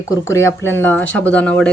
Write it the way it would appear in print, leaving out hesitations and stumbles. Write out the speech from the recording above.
कुरकुरे आपल्याला साबुदाणा वडे.